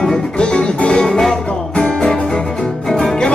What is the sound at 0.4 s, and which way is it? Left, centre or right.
Music, left.